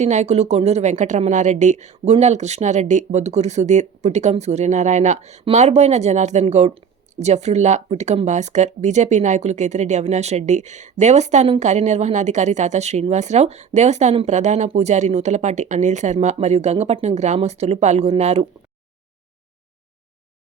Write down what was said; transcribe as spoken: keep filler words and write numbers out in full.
నాయకులు కొండూరు వెంకటరమణారెడ్డి, గుండాల కృష్ణారెడ్డి, బొద్దుకూరు సుధీర్, పుటికం సూర్యనారాయణ, మారుబోయిన జనార్దన్ గౌడ్, జఫ్రుల్లా, పుటికం భాస్కర్, బీజేపీ నాయకులు కేతిరెడ్డి అవినాష్ రెడ్డి, దేవస్థానం కార్యనిర్వహణాధికారి తాత శ్రీనివాసరావు, దేవస్థానం ప్రధాన పూజారి నూతలపాటి అనిల్ శర్మ మరియు గంగపట్నం గ్రామస్తులు పాల్గొన్నారు.